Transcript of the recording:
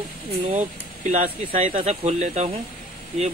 Knob पिलास की सहायता से खोल लेता हूँ। ये।